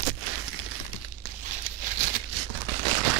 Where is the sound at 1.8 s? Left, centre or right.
Right.